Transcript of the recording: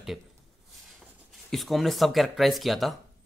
इसको हमने सब कैरेक्टराइज किया था।